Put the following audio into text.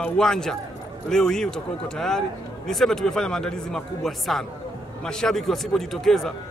Uwanja leo hii utakuwa uko tayari. Niseme tumefanya maandalizi makubwa sana. Mashabiki wasipojitokeza.